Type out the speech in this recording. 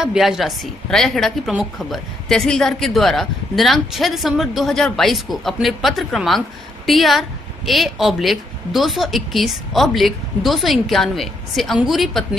ब्याज राशि। राजाखेड़ा की प्रमुख खबर। तहसीलदार के द्वारा दिनांक 6 दिसंबर 2022 को अपने पत्र क्रमांक TRA/221/291 से अंगूरी पत्नी।